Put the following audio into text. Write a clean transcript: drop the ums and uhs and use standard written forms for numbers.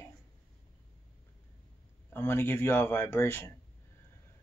I'm going to give you all a vibration.